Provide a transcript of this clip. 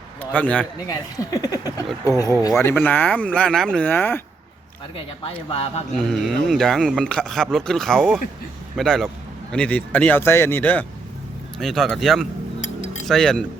ภาคเหนือ นี่ไง โอ้โห อันนี้มันน้ำล่าน้ำเหนือ มันแกจะไปมาภาคเหนือ ยังมันขับรถขึ้นเขา ไม่ได้หรอก อันนี้สิอันนี้เอาใส่อันนี้เด้อ อันนี้ทอดกระเทียม ใส่อัน